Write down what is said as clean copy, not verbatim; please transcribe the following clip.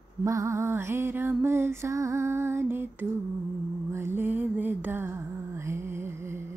माह रमज़ान तू अलविदा है।